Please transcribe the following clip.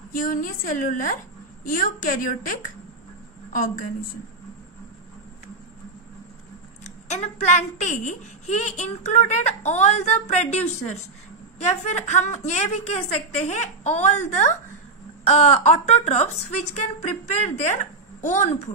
Unicellular eukaryotic organism. In Plantae he included all the producers, या फिर हम ये भी कह सकते हैं all the autotrophs which can prepare their own food.